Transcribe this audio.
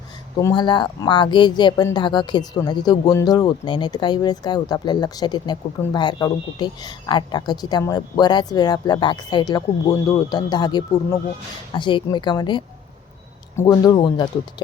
तुम्हाला मागे जे आपण धागा खेचतो ना तिथे गोंधळ होत नाही. नाही तर काही वेळेस काय होतं, आपल्याला लक्षात येत नाही कुठून बाहेर काढून कुठे आत टाकायची, त्यामुळे बऱ्याच वेळा आपल्या बॅक साईडला खूप गोंधळ होतो आणि धागे पूर्ण असे एकमेकामध्ये गोंधळ होऊन जातो त्याच्या.